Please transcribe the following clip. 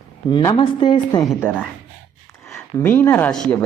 ನಮಸ್ತೆ ಸ್ನೇಹಿತರೆ, ಮೀನರಾಶಿಯವರಿಗೆ.